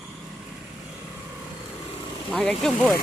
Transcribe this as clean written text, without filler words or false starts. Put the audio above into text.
മഴയ്ക്കും.